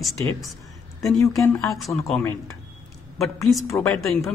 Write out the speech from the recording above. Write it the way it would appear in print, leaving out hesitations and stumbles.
Steps, then you can ask on comment. But please provide the information.